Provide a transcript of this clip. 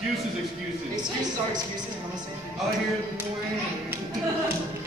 Excuses, excuses. Excuses are excuses, what am I saying? All I hear is.